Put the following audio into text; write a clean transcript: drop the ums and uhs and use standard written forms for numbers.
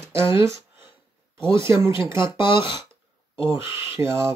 11. Borussia Mönchengladbach. Oh ja.